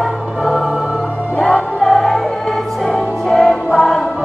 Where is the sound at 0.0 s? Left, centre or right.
Centre.